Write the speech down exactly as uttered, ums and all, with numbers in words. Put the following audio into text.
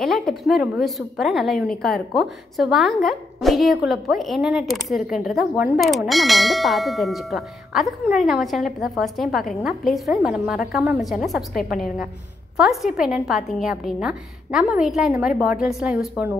எல்லா டிப்ஸுமே ரொம்பவே சூப்பராக நல்லா யூனிக்காக இருக்கும். ஸோ வாங்க வீடியோக்குள்ளே போய் என்னென்ன டிப்ஸ் இருக்குன்றதை ஒன் பை ஒன்னாக நம்ம வந்து பார்த்து தெரிஞ்சுக்கலாம். அதுக்கு முன்னாடி நம்ம சேனல் இப்போ தான் ஃபர்ஸ்ட் டைம் பார்க்குறீங்கன்னா ப்ளீஸ் ஃப்ரெண்ட்ஸ் மறக்காமல் நம்ம சேனலை சப்ஸ்கிரைப் பண்ணிடுங்க. ஃபர்ஸ்ட் டிப் என்னென்னு பார்த்தீங்க அப்படின்னா, நம்ம வீட்டில் இந்த மாதிரி பாட்டில்ஸ்லாம் யூஸ் பண்ணுவோம்.